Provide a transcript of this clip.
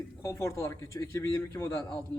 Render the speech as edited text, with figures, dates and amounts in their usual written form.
Comfort olarak geçiyor. 2022 model aldım.